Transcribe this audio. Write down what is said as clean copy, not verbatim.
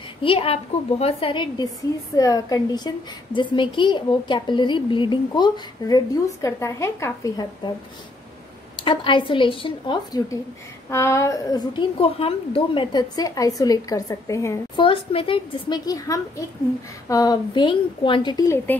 ये आपको बहुत सारे डिसीज कंडीशन जिसमें कि वो कैपिलरी ब्लीडिंग को रिड्यूस करता है काफ़ी हद तक। अब isolation of routine, routine को हम दो मेथड से आइसोलेट कर सकते हैं। फर्स्ट मेथड जिसमें कि हम एक वेइंग क्वांटिटी लेते